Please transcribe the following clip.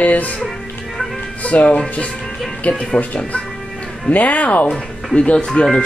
Is. So just get the force jumps. Now we go to the other.